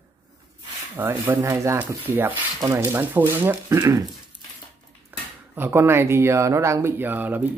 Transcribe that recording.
Đấy, vân hai da cực kỳ đẹp. Con này thì bán phôi nhé. Ở con này thì nó đang bị là bị.